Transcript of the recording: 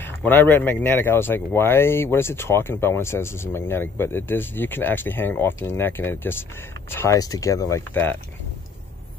When I read magnetic, I was like, why? What is it talking about when it says this is magnetic? But it is, you can actually hang it off your neck and it just ties together like that.